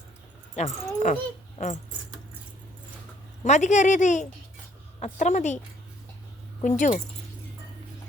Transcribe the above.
ആ ആ ആ മതി കയറിയത്, അത്ര മതി കുഞ്ചു.